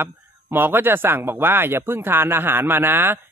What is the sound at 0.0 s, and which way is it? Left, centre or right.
A man's voice, right.